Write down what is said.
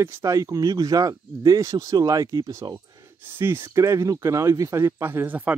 Que está aí comigo, já deixa o seu like aí, pessoal. Se inscreve no canal e vem fazer parte dessa família.